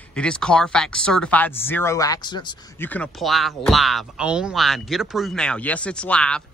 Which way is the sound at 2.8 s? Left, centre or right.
Centre.